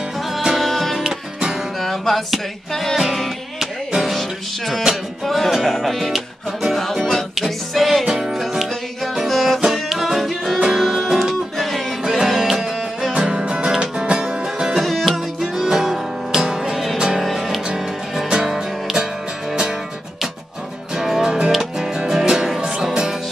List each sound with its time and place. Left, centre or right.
0.3 s music: centre
0.6 s music: centre
1.0 s music: centre
1.8 s music: centre
8.0 s music: centre
13.1 s music: centre
14.7 s music: centre
16.7 s music: centre
20.9 s music: centre